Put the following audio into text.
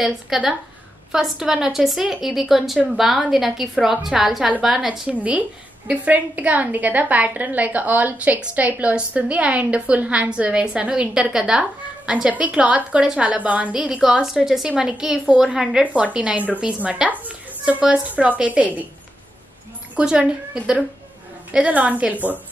తెలుసు కదా. First one వచ్చేసి ఇది కొంచెం బాగుంది. నాకు ఈ ఫ్రాక్ చాలా చాలా బాగా నచ్చింది. డిఫరెంట్గా ఉంది కదా pattern, like all checks టైప్లో వస్తుంది and full hands వేసాను, వింటర్ కదా అని చెప్పి. క్లాత్ కూడా చాలా బాగుంది. ఇది కాస్ట్ వచ్చేసి మనకి 449 రూపీస్ మాట. So first frock అయితే ఇది. కూర్చోండి ఇద్దరు, లేదా లాన్కి వెళ్ళిపో.